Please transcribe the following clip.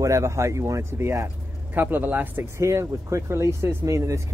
Whatever height you want it to be at. A couple of elastics here with quick releases mean that this can